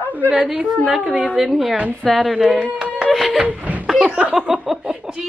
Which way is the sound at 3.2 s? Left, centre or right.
Right.